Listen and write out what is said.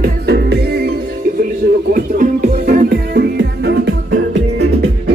Y felices los cuatro. No importa que digan, no importa.